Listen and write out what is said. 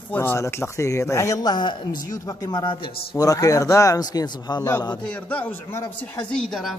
لا طلقتيه كيطيح. معايا الله المزيود باقي ما راضعش. وراه كيرضع مسكين سبحان الله العظيم. لا كيرضع وزعما راه بصحة زايدة راه.